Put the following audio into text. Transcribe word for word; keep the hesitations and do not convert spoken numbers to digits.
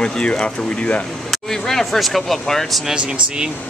With you after we do that. We've ran our first couple of parts, and as you can see,